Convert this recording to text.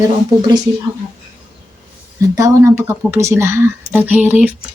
Pero ang pobre sila oh. Lantawan ang pagkapobre sila ha. Daghay ref.